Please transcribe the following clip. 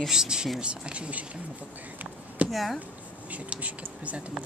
Years. Actually, we should give him a book. Yeah. We should present him with